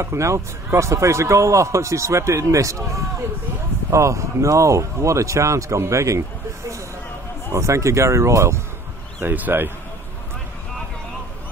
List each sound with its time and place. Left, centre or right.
0.0 s speech: right
7.5 s speech: right
9.2 s speech: right